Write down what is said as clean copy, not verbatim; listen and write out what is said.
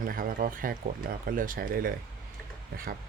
นะครับ แล้วก็แค่กดแล้วก็เลือกใช้ได้เลย นะครับ